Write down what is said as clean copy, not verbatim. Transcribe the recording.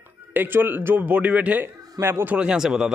Actual जो body weight है मैं आपको थोड़ा यहाँ से बताता।